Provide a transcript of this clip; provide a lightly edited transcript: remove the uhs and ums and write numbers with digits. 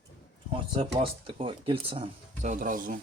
Ось це пластикове кільце. Це одразу.